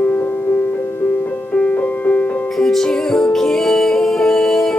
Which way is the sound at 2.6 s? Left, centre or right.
Centre.